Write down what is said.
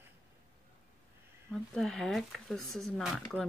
What the heck? This is not